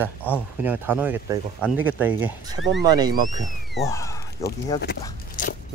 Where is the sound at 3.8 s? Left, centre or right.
Centre.